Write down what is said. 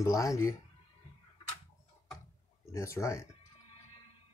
Blind you. That's right.